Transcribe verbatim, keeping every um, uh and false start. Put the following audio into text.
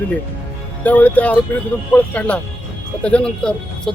दिली. त्यावेळी त्या आरोपीने तिथून पळ काढला. तर त्याच्यानंतर.